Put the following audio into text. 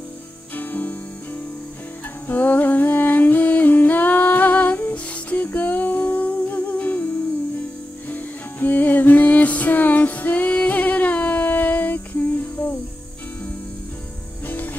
All I need now is to go. Give me something I can hold.